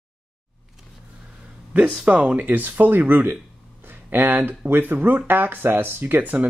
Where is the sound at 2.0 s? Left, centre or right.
Right.